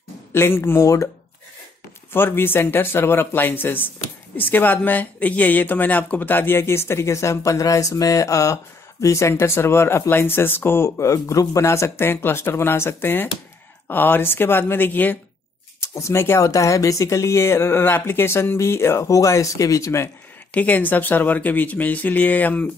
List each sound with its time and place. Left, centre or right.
0.3 s speech: left
0.7 s speech: left
2.1 s speech: left
9.3 s speech: left
12.1 s speech: left
15.8 s speech: left
16.3 s speech: left
20.5 s speech: left